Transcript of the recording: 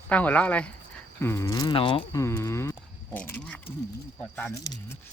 ตาหัวเราะอะไร โน โอ้ เปิดตาเนี่ย